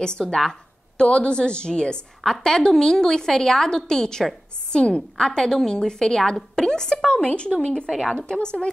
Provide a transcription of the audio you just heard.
Estudar todos os dias. Até domingo e feriado, teacher? Sim, até domingo e feriado, principalmente domingo e feriado, porque você vai